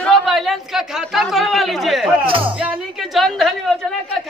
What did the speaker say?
Zero balance का खाता खोलवा लीजिए, यानी कि जन धन योजना का।